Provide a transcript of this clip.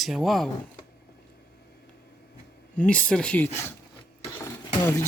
Wow. Mr. Heat. No,